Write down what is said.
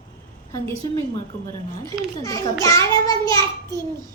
ಹಾಗೆ ಸ್ವಿಮ್ಮಿಂಗ್ ಮಾಡ್ಕೊಂಬರೋಣ ಅಂತ ಹೇಳ್ತಂತೆ ಕಪ್ಪೆ. ಜಾರ ಬಂದು ಹಾಕ್ತೀನಿ.